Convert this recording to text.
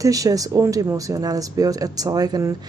Und emotionales Bild erzeugen.